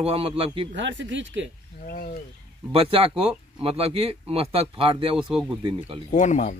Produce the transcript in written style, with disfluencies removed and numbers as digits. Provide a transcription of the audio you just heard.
हुआ, मतलब कि घर से खींच के बच्चा को मतलब कि मस्तक फाड़ दिया, उसको गुद्दी निकल गई। कौन मार?